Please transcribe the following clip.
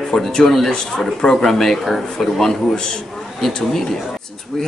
For the journalist, for the program maker, for the one who is into media. Since we